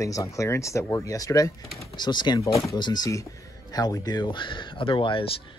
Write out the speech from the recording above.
Things on clearance that weren't yesterday. So let's scan both of those and see how we do. Otherwise,